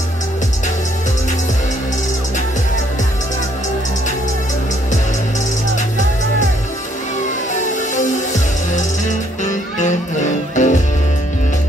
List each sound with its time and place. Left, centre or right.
7.9 s music: left